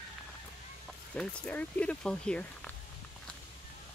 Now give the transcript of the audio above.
So it's very beautiful here.